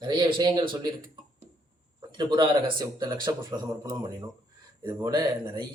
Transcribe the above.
நிறைய விஷயங்கள் சொல்லியிருக்கு. திரிபுரா ரகசிய உக்த லட்ச புஷ்ப சமர்ப்பணம் பண்ணினோம். இது போல் நிறைய.